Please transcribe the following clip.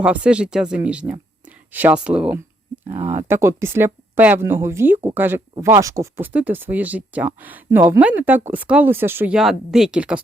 Все життя заміжня. Щасливо. Так от, після певного віку, каже, важко впустити в своє життя. Ну, а в мене так склалося, що я декілька